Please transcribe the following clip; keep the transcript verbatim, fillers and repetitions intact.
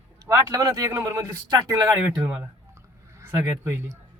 वाटलं पण होतं एक नंबर मधली स्टार्टिंगला गाडी भेटेल मला सगळ्यात पहिली.